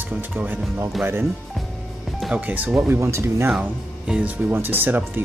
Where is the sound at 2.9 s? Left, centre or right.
Right.